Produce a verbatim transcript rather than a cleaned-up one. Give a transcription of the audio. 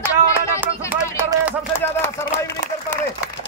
क्या हो रहा है? डॉक्टर सुसाइड कर रहे हैं सबसे ज्यादा, सर्वाइव नहीं कर पा रहे।